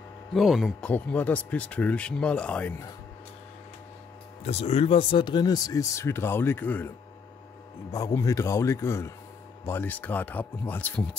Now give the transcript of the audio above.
So, nun kochen wir das Pistölchen mal ein. Das Öl, was da drin ist, ist Hydrauliköl. Warum Hydrauliköl? Weil ich es gerade habe und weil es funktioniert.